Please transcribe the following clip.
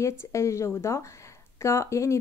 الجودة يعني.